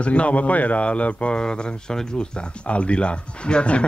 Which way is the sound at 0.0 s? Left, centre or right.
Left.